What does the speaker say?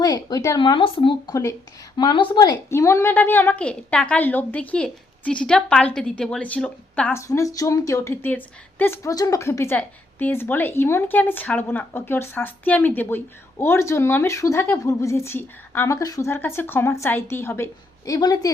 হয়ে ওইটার মানুষ মুখ খোলে। মানুষ বলে, ইমন ম্যাডামই আমাকে টাকার লোভ দেখিয়ে চিঠিটা পাল্টে দিতে বলেছিল। তা শুনে চমকে ওঠে তেজ। তেজ প্রচণ্ড খেপে যায়। তেজ বলে, ইমনকে আমি ছাড়বো না, ওকে ওর শাস্তি আমি দেবই। ওর জন্য আমি সুধাকে ভুল বুঝেছি, আমাকে সুধার কাছে ক্ষমা চাইতেই হবে। এই বলে তেজ।